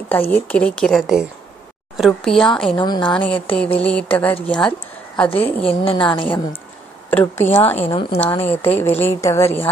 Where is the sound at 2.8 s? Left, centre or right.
Centre.